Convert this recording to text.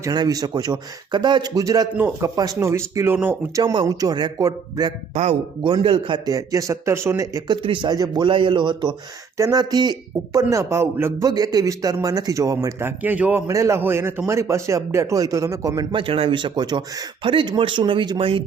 જણાવી શકો છો. કદાચ ગુજરાતનો કપાસનો 20 કિલોનો ઊંચામાં ઊંચો રેકોર્ડ બ્રેક ભાવ ગોંડલ ખાતે જે 1731 આજે બોલાયેલો હતો, તેનાથી ઉપરના ભાવ લગભગ એકેય વિસ્તારમાં નથી જોવા મળતા. ક્યાંય જોવા મળેલા હોય અને તમારી પાસે અપડેટ હોય તો તમે કોમેન્ટમાં જણાવી શકો છો. ફરી જ મળશું નવી જ માહિતી.